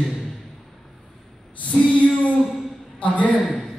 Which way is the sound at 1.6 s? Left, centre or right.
Left.